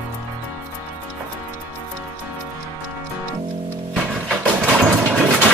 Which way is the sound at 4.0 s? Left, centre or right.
Centre.